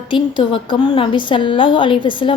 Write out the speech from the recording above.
துவக்கம் நபி ஸல்லல்லாஹு அலைஹி வஸல்லம்.